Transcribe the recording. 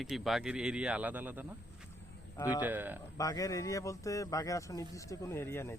কি বাঘের এরিয়া আলাদা আলাদা না? দুইটা বাঘের এরিয়া বলতে বাঘের আসলে নির্দিষ্ট কোনো এরিয়া নেই।